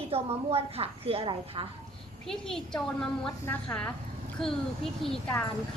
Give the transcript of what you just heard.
โจมมะม่วนค่ะ คืออะไรคะ พิธีโจรมะมดนะคะ คือพิธีการ